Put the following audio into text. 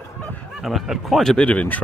And I've had quite a bit of interest.